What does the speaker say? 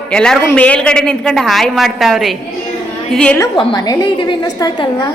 ಎಲ್ಲರಿಗೂ ಮೇಲ್ಗಡೆ ನಿಂತ್ಕೊಂಡು ಹಾಯ್ ಮಾಡ್ತಾವ್ರಿ. ಇದು ಎಲ್ಲೋ ಮನೇಲೇ ಇದೀವಿ ಅನ್ನಿಸ್ತಾ ಇತ್ತಲ್ವಾ?